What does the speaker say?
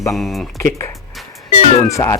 Ibang kick doon sa